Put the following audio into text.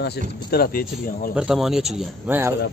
Mana shu bir taraf yechilgan xolos. Bir tomoni yechilgan. Mana.